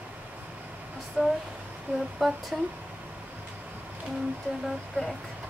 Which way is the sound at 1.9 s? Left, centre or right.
Right.